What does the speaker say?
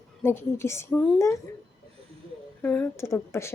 Nagigising na. Tulog pa siya.